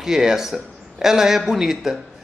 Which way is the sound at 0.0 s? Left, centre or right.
Centre.